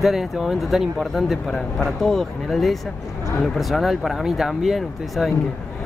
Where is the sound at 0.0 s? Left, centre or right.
Centre.